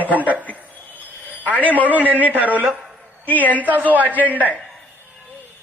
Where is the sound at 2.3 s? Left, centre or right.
Right.